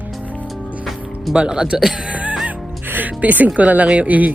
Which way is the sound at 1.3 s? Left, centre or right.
Centre.